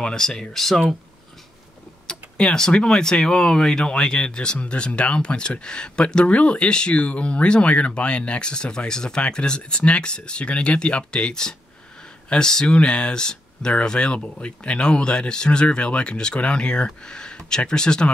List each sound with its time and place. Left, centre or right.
0.0 s speech: centre
2.0 s speech: centre